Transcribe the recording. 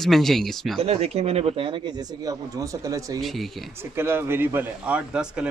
मिल जाएंगे इसमें। कलर देखिए, मैंने बताया ना कि जैसे कि आपको जो सा कलर चाहिए, ठीक है, इसके कलर अवेलेबल है, 8-10 कलर।